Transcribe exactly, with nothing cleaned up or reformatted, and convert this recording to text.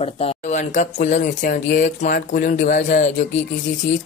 पड़ता है। वन का कूलर इंस्टेंट, ये एक smart cooling device है जो कि किसी चीज।